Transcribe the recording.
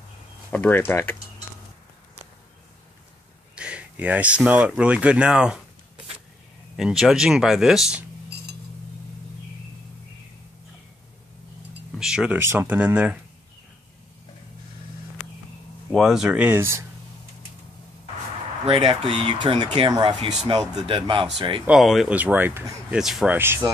I'll be right back. Yeah, I smell it really good now. And judging by this, I'm sure there's something in there. Was or is. Right after you turned the camera off, you smelled the dead mouse, right? Oh, it was ripe. It's fresh. So.